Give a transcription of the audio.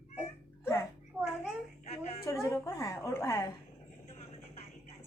হ্যাঁ, ছোটো ছোটো করে, হ্যাঁ, হ্যাঁ।